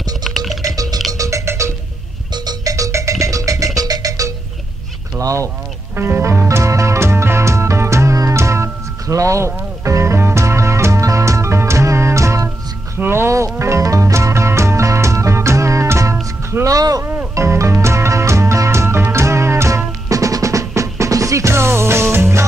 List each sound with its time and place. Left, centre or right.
1.1 s music: right
2.3 s music: right
2.7 s music: right
5.2 s speech: right
5.9 s music: right
16.6 s a sound: right
17.4 s music: right
20.1 s music: right